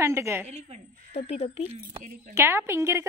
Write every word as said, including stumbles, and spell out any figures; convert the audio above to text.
Elephant. தொப்பி தொப்பி. Gap இங்க இருக்கு.